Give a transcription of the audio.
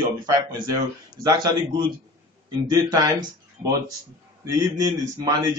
Of the 5.0 is actually good in daytimes, but the evening is managing.